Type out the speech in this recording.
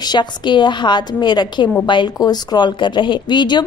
शख्स के हाथ में रखे मोबाइल को स्क्रॉल कर रहे। वीडियो।